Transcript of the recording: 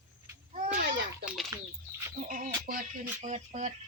อยากตำบักหุ่ง โอ้โอ้เปิดขึ้นเปิดเปิด